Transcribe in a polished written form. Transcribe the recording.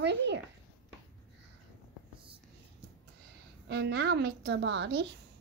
Over here. And now make the body.